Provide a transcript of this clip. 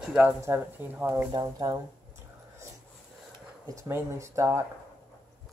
2017 Haro Downtown. It's mainly stock.